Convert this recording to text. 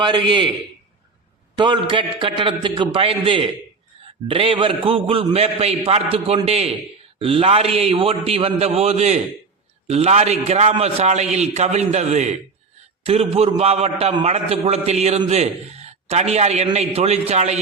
அருகே டோல்கேட் கட்டணத்துக்கு பயந்து driver Google மேப்பை பார்த்து கொண்டே லாரியை ஓட்டி வந்தபோது லாரி கிராம சாலையில் கவிழ்ந்தது. திருப்பூர் மாவட்டம் மடத்துக்குளத்தில் இருந்து தனியார் எண்ணெய் தொழிற்சாலை.